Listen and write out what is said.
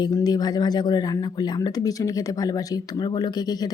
বেগুন দিয়ে ভাজা ভাজা করে রান্না করলে আমরা তো বিচুনি খেতে ভালোবাসি। তোমরা বলো কে কে খেতে।